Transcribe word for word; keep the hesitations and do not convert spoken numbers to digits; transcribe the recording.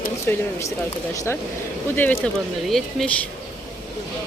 Söylememiştik arkadaşlar. Bu deve tabanları yetmiş.